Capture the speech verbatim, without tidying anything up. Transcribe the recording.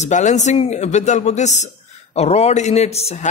Balancing with the help of this rod in its.